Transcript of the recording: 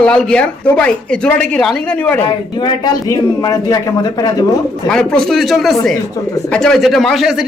লাল gear. তো ভাই, এই জোড়াটা কি রানিং না new? New এটাল ডিম মানে দুই একের মধ্যে পেরা দেবো। মানে প্রস্তুতি চলতেছে। প্রস্তুতি চলতেছে। আচ্ছা ভাই, যেটা মাসে আছে।